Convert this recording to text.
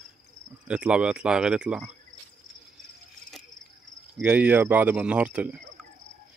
اطلع بقى، اطلع يا غالي، اطلع. جاية بعد ما النهار طلع.